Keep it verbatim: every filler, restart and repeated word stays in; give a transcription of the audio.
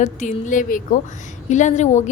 ತಿನ್ನಲೇಬೇಕು, ಇಲ್ಲಾಂದರೆ ಹೋಗಿ.